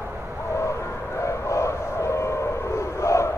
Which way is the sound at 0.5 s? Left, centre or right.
Left.